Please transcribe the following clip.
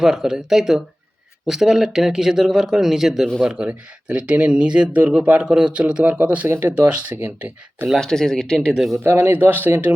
পার করে, তাই তো? বুঝতে পারলে? ট্রেনের কিসের দৈর্ঘ্য পার করে? নিজের দৈর্ঘ্য পার করে। তাহলে ট্রেনের নিজের দৈর্ঘ্য পার করে হচ্ছিলো তোমার কত সেকেন্ডে? 10 সেকেন্ডে। তাহলে লাস্টে চেয়েছে কি ট্রেনটির দৈর্ঘ্য, তার মানে 10 সেকেন্ডের।